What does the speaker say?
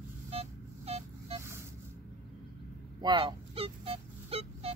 Wow.